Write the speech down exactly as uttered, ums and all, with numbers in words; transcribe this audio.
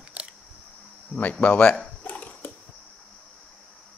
Mạch bảo vệ.